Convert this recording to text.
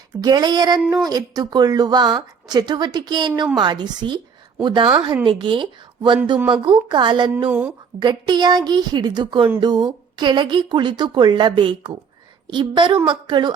ಗೆಳೆಯರನ್ನು ಎತ್ತುಕೊಳ್ಳುವ ಚಟುವಟಿಕೆಯನ್ನು ಮಾಡಿಸಿ. ಉದಾಹರಣೆಗೆ, ಒಂದು ಮಗು ಕಾಲನ್ನು ಗಟ್ಟಿಯಾಗಿ ಹಿಡಿದುಕೊಂಡು ಕೆಳಗೆ ಕುಳಿತುಕೊಳ್ಳಬೇಕು. ಇಬ್ಬರು ಮಕ್ಕಳು.